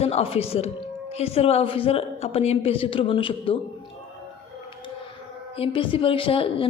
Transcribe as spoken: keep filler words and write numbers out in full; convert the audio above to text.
Officer हे सर्व officer आपण M P S C through बनू शकतो. M P S C परीक्षा.